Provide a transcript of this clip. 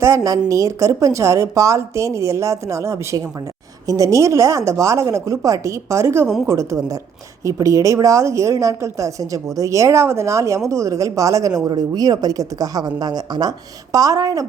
நன்னீர், கருப்பஞ்சாறு, பால், தேன் இது எல்லாத்தினாலும் அபிஷேகம் பண்ணார். இந்த நீரில் அந்த பாலகனை குளிப்பாட்டி பருகவும் கொடுத்து வந்தார். இப்படி இடைவிடாது 7 நாட்கள் செஞ்சபோது 7வது நாள் யமதூதர்கள் பாலகனை அவருடைய உயிரை பறிக்கிறதுக்காக வந்தாங்க. ஆனால் பாராயணம்.